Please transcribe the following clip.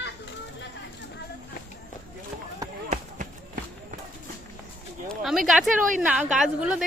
আমি গাছের ওই না গাছগুলো।